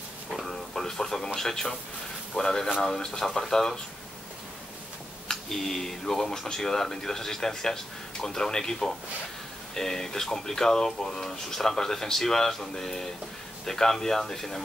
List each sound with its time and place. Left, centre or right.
0.3 s a sound: centre
0.7 s speech: centre
5.3 s speech: centre